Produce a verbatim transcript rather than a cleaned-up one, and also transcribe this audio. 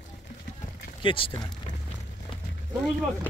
Ketishdi mana. Qo'lingizni bosing.